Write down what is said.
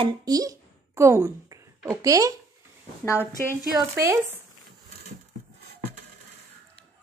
N-E, cone. Okay. Now change your page.